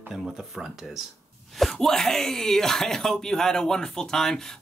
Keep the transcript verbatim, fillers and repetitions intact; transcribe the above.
than what the front is. Well, hey, I hope you had a wonderful time.